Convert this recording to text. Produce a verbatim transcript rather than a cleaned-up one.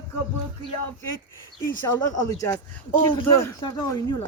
Ayakkabı, kıyafet inşallah alacağız. Oldu. Dışarıda oynuyorlar.